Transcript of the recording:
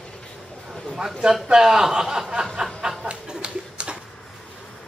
止まっちゃったよ。